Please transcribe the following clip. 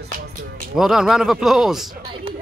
Well done, round of applause.